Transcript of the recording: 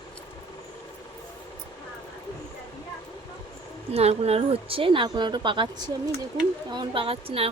নারকোল নাড়ু হচ্ছে, নারকোল নাড়ুটা পাকাচ্ছি আমি, দেখুন কেমন পাকাচ্ছি।